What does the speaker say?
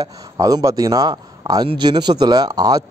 அதுவும் பார்த்தீங்கன்னா 5 நிமிஷத்தில்.